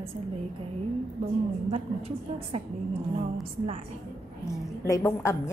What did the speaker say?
Sẽ lấy cái bông mình vắt một chút nước sạch để mình lau lại. Lấy bông ẩm nhé.